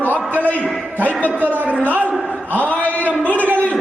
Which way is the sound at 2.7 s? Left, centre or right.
Left.